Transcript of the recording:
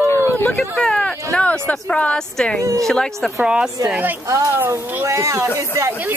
Look at that. No, it's the frosting. She likes the frosting. Oh, wow. Is that